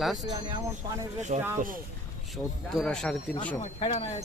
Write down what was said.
Last 70 আর 350।